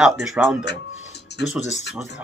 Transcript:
Out this round though. This was just.